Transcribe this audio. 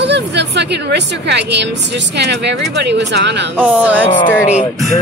All of the fucking Aristocrat games, just kind of everybody was on them. Oh, that's dirty.